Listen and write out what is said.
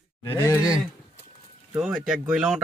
Ready. তো এতিয়া গৈ লওঁ।